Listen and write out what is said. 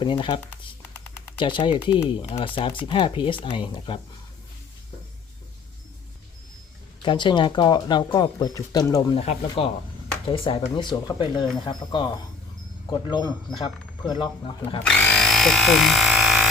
ตัวนี้นะครับ จะใช้อยู่ที่35 psi นะครับ การใช้งานก็เราก็เปิดจุกเติมลมนะครับ แล้วก็ใช้สายแบบนี้สวมเข้าไปเลยนะครับ แล้วก็ กดลงนะครับเพื่อล็อกเนาะนะครับ กดปุ่ม